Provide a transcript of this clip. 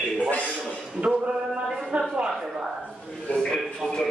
Добро, бе, Марија, за тоа те бара.